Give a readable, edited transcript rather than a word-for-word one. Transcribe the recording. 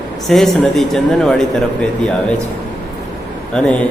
શેષ નદી ચંદનવાડી તરફ વહેતી આવે છે અને.